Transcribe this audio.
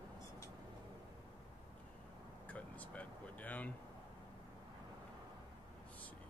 Cutting this bad boy down. Let's see.